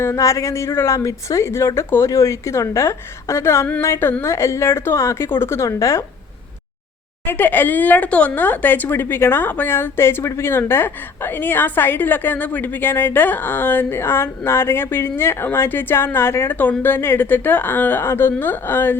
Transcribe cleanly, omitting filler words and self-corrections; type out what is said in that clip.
നാരങ്ങ നീരോടുള്ള ആ മിക്സ് ഇതിലോട്ട് കോരി ഒഴിക്കുന്നുണ്ട്. എന്നിട്ട് നന്നായിട്ടൊന്ന് എല്ലായിടത്തും ആക്കി കൊടുക്കുന്നുണ്ട്. ആയിട്ട് എല്ലായിടത്തും ഒന്ന് തേച്ച് പിടിപ്പിക്കണം. അപ്പോൾ ഞാൻ തേച്ച് പിടിപ്പിക്കുന്നുണ്ട്. ഇനി ആ സൈഡിലൊക്കെ ഒന്ന് പിടിപ്പിക്കാനായിട്ട് ആ നാരങ്ങ പിഴിഞ്ഞ് മാറ്റി വെച്ച ആ നാരങ്ങയുടെ തൊണ്ട് തന്നെ എടുത്തിട്ട് അതൊന്ന്